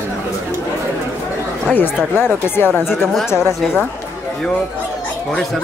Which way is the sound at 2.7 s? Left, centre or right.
Centre.